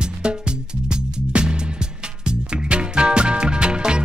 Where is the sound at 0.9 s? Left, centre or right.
Right.